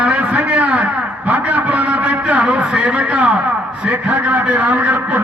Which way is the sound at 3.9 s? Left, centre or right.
Right.